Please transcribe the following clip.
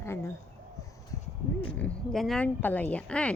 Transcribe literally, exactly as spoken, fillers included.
Ano. Hmm, ganon pala yan.